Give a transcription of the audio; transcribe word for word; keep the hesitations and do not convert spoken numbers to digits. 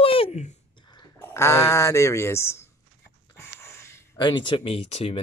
And here he is. Only took me two minutes.